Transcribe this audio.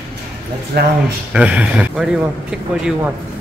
Let's lounge. Where do you want? Pick what you want.